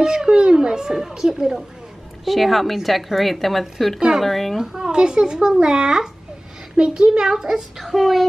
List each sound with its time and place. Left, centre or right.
0.0 s a child's voice: centre
2.2 s a woman's voice: centre
4.7 s a woman's voice: centre